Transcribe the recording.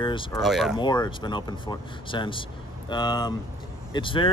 Years or more it's been open for since. It's very